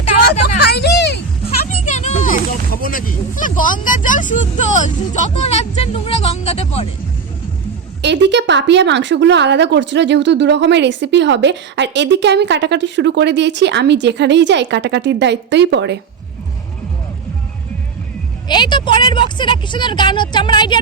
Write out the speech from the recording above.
জল তো খাইনি। খাবি কেন? খাবো নাকি? গঙ্গার জল শুদ্ধ, যত রাজ্যের নোংরা গঙ্গাতে পড়ে। এদিকে পাপিয়া মাংসগুলো আলাদা করছিল, যেহেতু দু রকমের রেসিপি হবে। আর এদিকে আমি কাটাকাটি শুরু করে দিয়েছি। আমি যেখানেই যাই কাটাকাটির দায়িত্বই পড়ে। এই তো পরের বক্সে কি সুন্দর গান হচ্ছে, আমরা আইডিয়া।